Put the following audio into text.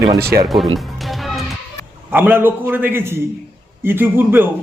পরিমাণে শেয়ার করুন। আমরা লক্ষ্য করে দেখেছি ইতিপূর্বেও।